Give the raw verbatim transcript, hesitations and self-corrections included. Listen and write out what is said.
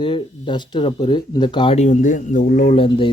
Dust rubber இந்த காடி வந்து இந்த உள்ளே உள்ள அந்த.